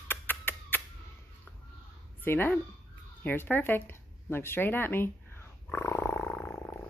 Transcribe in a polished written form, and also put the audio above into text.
See that? Here's perfect. Look straight at me.